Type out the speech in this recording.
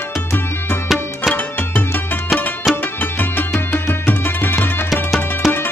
(no speech)